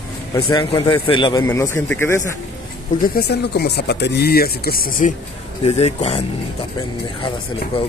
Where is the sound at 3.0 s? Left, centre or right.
Left.